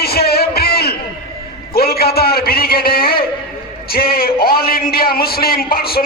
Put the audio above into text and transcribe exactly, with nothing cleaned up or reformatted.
April কলকাতার ব্রিগেডে যে all India Muslim person.